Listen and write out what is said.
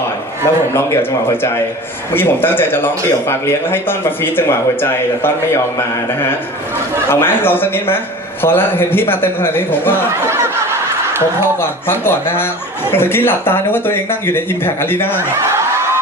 อนแล้วผมร้องเดี่ยวจังหวะหัวใจ เมื่อกี้ผมตั้งใจจะร้องเดี่ยวฝากเลี้ยงแล้วให้ต้นมา feat จังหวะหัวใจแต่ต้นไม่ยอมมานะฮะ เอาไหมลองสักนิดไหม พอละเห็นพี่มาเต็มขนาดนี้ผมก็ ผมพอก่อนพักก่อนนะฮะเมื่อกี้หลับตานึกว่าตัวเองนั่งอยู่ใน Impact Arena.